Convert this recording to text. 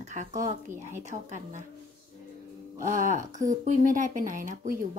นะคะ ก็เกลี่ยให้เท่ากันนะ คือปุ้ยไม่ได้ไปไหนนะ ปุ้ยอยู่